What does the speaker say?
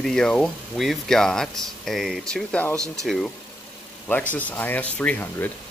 Video, we've got a 2002 Lexus IS300.